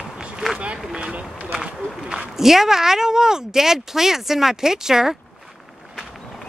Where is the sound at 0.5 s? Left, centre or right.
Centre.